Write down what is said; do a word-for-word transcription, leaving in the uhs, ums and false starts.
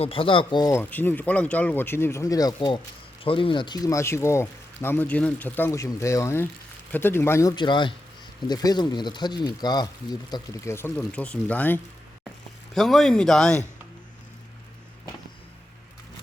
받아갖고 진입 꼴랑 자르고 진입 손질해갖고 조림이나 튀김 하시고 나머지는 저 담그시면 돼요. 배 터진 거 많이 없지라. 근데 배송 중에 다 터지니까 이해 부탁드릴게요. 선도는 좋습니다. 병어입니다.